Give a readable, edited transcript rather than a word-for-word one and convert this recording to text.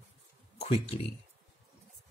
Quickly.